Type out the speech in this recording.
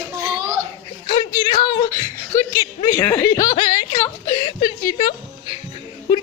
คุณกินครับคุณกินมีอะไรเยอะเลยครับคุณกินครับ คุณ